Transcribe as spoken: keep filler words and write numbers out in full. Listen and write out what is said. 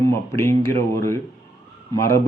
அப்படிங்கிற ஒரு மரபு.